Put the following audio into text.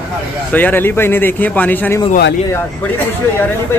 तो यार अली भाई ने देखी है पानी शानी मंगवा लिया यार, बड़ी खुशी हुई यार अली भाई।